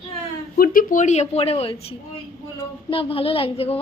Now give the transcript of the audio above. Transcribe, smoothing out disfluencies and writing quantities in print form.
কুর্তি পরিয়ে পরে বলছি। না, ভালো লাগছে গো।